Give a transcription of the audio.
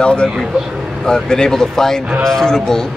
Now that we've been able to find suitable